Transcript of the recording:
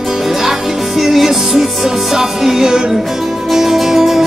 I can feel your sweet so softly yearning.